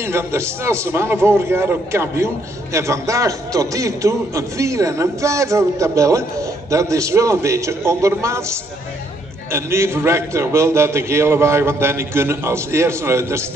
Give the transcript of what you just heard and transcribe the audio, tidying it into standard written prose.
Een van de snelste mannen vorig jaar ook kampioen. En vandaag tot hiertoe een 4 en een 5 op de tabellen. Dat is wel een beetje ondermaats. En nu verwacht ik wel dat de gele wagen van Danny Kunnen als eerste uit de